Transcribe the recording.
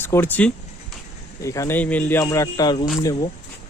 করছি। এখানেই মেনলি আমরা একটা রুম নেব।